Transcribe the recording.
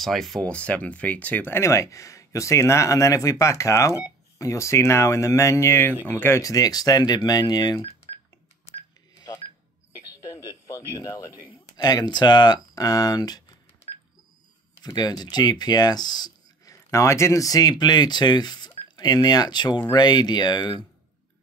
I4732. But anyway, you'll see in that, and then if we back out, you'll see now in the menu, and we'll go to the extended menu. Extended functionality. Enter, and if we go into GPS. Now I didn't see Bluetooth in the actual radio.